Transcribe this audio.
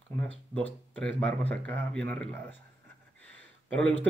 Unas dos, tres barbas acá bien arregladas. Espero les guste.